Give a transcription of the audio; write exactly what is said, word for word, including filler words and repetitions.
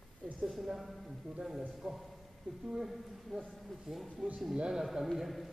Esta es una pintura en Lascaux. Yo tuve una exposición muy similar a Altamira.